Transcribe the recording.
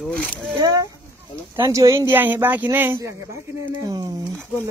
Tanti o ndiyan heɓaaki ne? Ndiyan heɓaaki ne, ne. Golle.